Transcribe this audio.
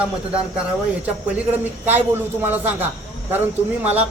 मतदान करावं. याच्या पलीकडे मी काय बोलू तुम्हाला सांगा, कारण तुम्ही मला.